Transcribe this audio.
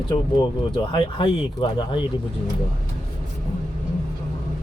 저 뭐 그 저 하이 그거 아니야? 하이 리무진인가?